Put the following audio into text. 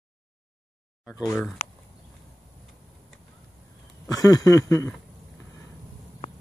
There.